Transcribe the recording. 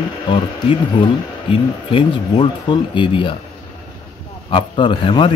or pin hole in flange bolt hole area. After hammer.